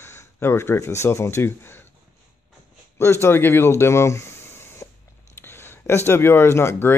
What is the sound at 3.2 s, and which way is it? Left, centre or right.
Speech, left.